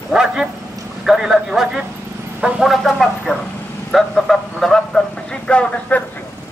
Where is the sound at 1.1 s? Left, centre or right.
Centre.